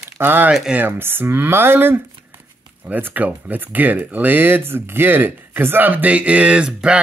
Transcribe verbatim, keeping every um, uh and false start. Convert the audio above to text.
I am smiling. Let's go. Let's get it. Let's get it. 'Cause update is back.